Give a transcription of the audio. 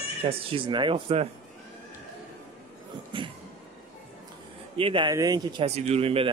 کسی چیزی نگفته. یه دلیل اینکه کسی دوربین به.